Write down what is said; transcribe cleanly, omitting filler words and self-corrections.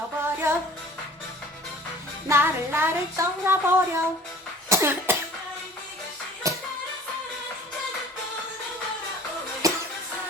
버려. 나를 떠나버려.